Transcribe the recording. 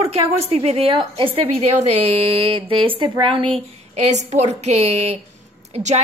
¿Por qué hago este video de este brownie? Es porque ya